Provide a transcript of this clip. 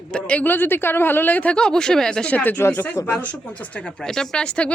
তো এগুলো যদি কারো ভালো লেগে থাকে অবশ্যই ভাইয়াদের সাথে যোগাযোগ করবেন। 1250 টাকা প্রাইস। এটা প্রাইস থাকবে।